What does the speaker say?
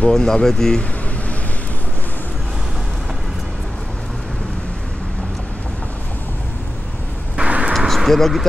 Bo nawet i pierogi.